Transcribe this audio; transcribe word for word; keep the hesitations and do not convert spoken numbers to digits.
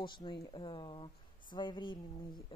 Э, своевременный.